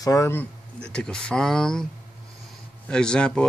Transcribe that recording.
Took a firm example.